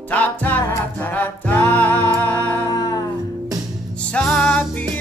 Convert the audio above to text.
Ta ta ta ta ta. Sabi.